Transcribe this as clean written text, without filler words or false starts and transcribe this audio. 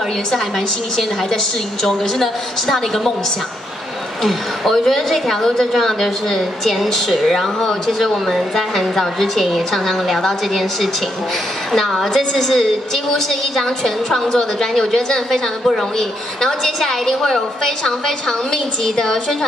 而言是还蛮新鲜的，还在适应中。可是呢，是他的一个梦想。我觉得这条路最重要的就是坚持。然后，其实我们在很早之前也常常聊到这件事情。那这次是几乎是一张全创作的专辑，我觉得真的非常的不容易。然后接下来一定会有非常非常密集的宣传。